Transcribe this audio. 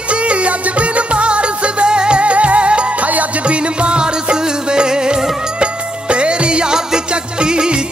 اج بن وارث وے، ہائے اج بن وارث وے، تیری یاد چکی۔